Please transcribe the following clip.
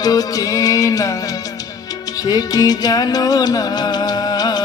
চেনা সে কি জানো না?